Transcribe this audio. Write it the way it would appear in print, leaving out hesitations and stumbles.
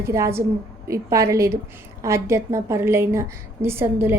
రాజు విప్పారలేదు. ఆధ్యాత్మ పరులైన నిస్సందులైన.